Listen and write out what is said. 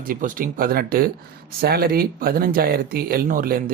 Posting 18. Salary 15,700லேருந்து.